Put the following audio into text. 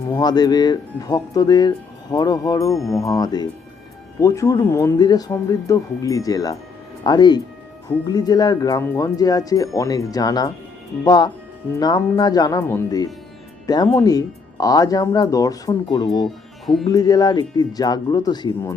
মহাদেবের ভক্তদের হর হর মহাদেব। প্রচুর মন্দিরে সমৃদ্ধ হুগলি জেলা। আর এই হুগলি জেলার গ্রামগঞ্জে আছে অনেক জানা বা নাম না জানা মন্দির। তেমনই আজ আমরা দর্শন করব হুগলি জেলার একটি জাগ্রত শিব মন্দির।